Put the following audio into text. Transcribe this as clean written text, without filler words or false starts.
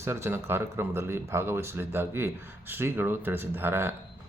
ವಿಸರ್ಜನಾ ಕಾರ್ಯಕ್ರಮದಲ್ಲಿ ಭಾಗವಹಿಸಲಿದ್ದಾಗಿ ಶ್ರೀಗಳು ತಿಳಿಸಿದ್ದಾರೆ.